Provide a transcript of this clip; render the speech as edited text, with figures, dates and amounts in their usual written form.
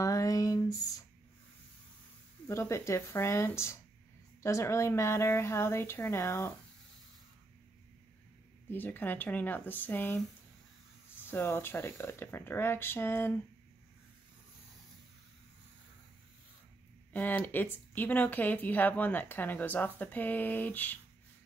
Lines, a little bit different. Doesn't really matter how they turn out. These are kind of turning out the same. So I'll try to go a different direction. And it's even okay if you have one that kind of goes off the page.